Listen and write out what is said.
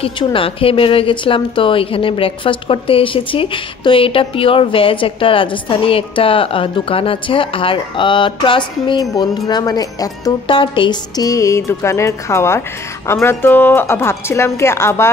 কিছু না খেয়ে বেরোয় গেছিলাম, তো এখানে ব্রেকফাস্ট করতে এসেছি। তো এটা পিওর ভেজ একটা রাজস্থানি একটা দোকান আছে। আর ট্রাস্ট মি বন্ধুরা, মানে এতটা টেস্টি এই দোকানের খাবার। আমরা তো ভাবছিলাম কি আবার।